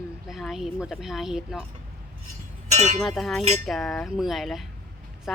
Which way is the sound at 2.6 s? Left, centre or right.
Right.